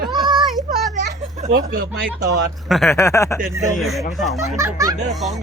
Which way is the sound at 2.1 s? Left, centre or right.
Centre.